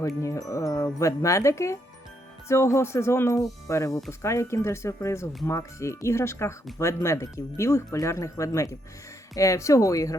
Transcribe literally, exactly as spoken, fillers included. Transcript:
Сьогодні е, ведмедики цього сезону перевипускає Kinder Surprise в Максі іграшках ведмедиків, білих полярних ведмедів. Е, Всього іграшок.